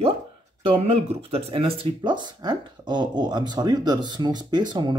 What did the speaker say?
Your terminal groups, that's NH3 plus and oh, I'm sorry, there is no space, so I'm going to